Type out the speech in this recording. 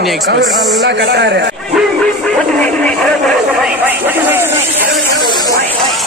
Express. நல்லா கட்டுறாரு.